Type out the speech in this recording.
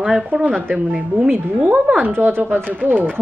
망할 코로나 때문에 몸이 너무 안 좋아져가지고.